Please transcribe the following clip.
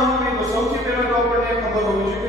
તો સૌથી પહેલા તો આપણને ખબર હોવી જોઈએ.